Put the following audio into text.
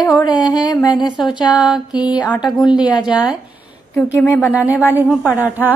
हो रहे हैं, मैंने सोचा कि आटा गूंद लिया जाए क्योंकि मैं बनाने वाली हूँ पराठा।